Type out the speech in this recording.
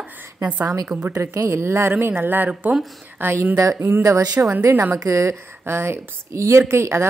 நான் சாமி கும்பிட்டுருக்கேன். எல்லாருமே நல்லா இருப்போம். இந்த வருஷம் வந்து நமக்கு இயற்கை, அதாவது.